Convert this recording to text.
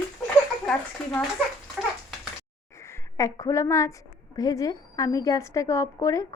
কাচকি মাছ। এক খোলা মাছ ভেজে আমি গ্যাসটাকে অফ করে।